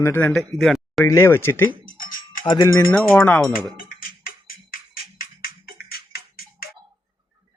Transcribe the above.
എന്നിട്ട് എന്റെ ഇത് റിലേ വെച്ചിട്ട് അതിൽ നിന്ന് ഓണാവുന്നത്.